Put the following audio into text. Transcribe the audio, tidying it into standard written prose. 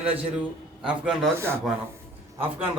రాశారు? ఆఫ్ఘన్ రాజుకి ఆహ్వానం. ఆఫ్ఘన్.